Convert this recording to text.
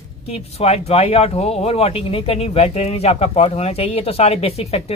कि soil dry out हो, over watering नहीं करनी, वेल ड्रेनेज आपका पॉट होना चाहिए। ये तो सारे बेसिक फैक्टर।